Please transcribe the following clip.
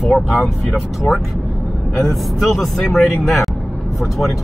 4 pound-feet of torque, and it's still the same rating now for 2020.